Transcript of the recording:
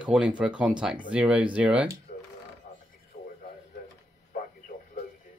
Calling for a contact 00. So that had to be sorted out, and then baggage offloaded.